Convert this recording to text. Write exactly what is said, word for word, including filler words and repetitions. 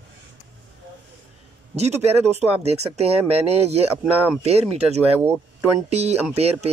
जी तो प्यारे दोस्तों, आप देख सकते हैं मैंने ये अपना अम्पेयर मीटर जो है वो बीस अम्पेयर पे।